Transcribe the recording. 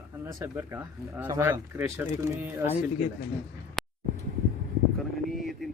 अण्णासाहेब, बरं का, आज हा क्रेशर तुम्ही सील केलाय. करगणी येथील.